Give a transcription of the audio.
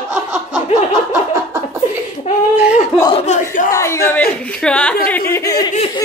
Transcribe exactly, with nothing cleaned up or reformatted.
Oh my God. You gonna make me cry.